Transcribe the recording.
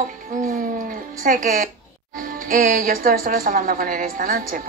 Sé que yo todo esto lo estaba hablando con él esta noche.